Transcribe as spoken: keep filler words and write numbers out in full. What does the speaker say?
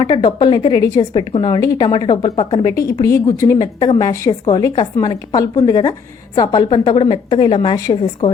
టమాటా డొప్పలను అయితే రెడీ చేసి పెట్టుకున్నామండి. ఈ టమాటా డొప్పలు పక్కన పెట్టి ఇప్పుడు ఈ గుజ్జుని మెత్తగా మ్యాష్ చేసుకోవాలి. కాస్త మనకి పల్పు ఉంది కదా, సో ఆ పల్పు అంతా కూడా మెత్తగా ఇలా మ్యాష్ చేసేసుకోవాలి.